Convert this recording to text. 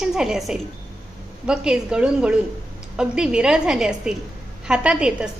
झाले असेल व केस गळून गळून अगदी विरळ झाले असतील, हातात येत असतील.